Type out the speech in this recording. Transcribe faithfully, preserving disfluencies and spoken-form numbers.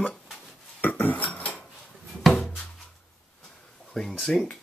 Clean sink.